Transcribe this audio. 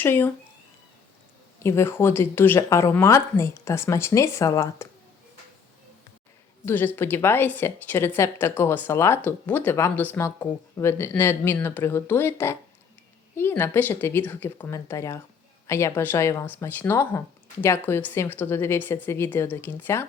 І виходить дуже ароматний та смачний салат. Дуже сподіваюся, що рецепт такого салату буде вам до смаку. Ви неодмінно приготуєте і напишете відгуки в коментарях. А я бажаю вам смачного. Дякую всім, хто додивився це відео до кінця.